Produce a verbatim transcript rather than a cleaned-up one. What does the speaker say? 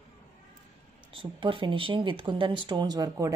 Super finishing with kundan stones ஒர்க்கோட.